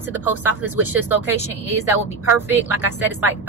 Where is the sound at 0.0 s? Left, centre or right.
Centre.